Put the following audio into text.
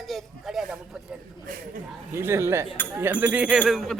கிடையாது 32. இல்ல இல்ல, எந்த.